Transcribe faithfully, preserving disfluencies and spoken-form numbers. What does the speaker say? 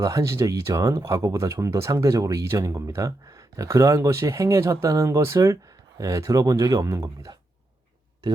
한 시절 이전, 과거보다 좀 더 상대적으로 이전인 겁니다. 자, 그러한 것이 행해졌다는 것을 에, 들어본 적이 없는 겁니다.